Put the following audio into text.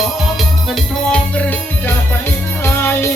เงินทองหรือจะไปไหน